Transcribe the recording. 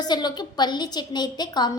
దోశల్లోకి పల్లి చట్నీ అయితే.